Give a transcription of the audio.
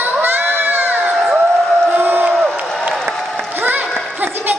はい、初め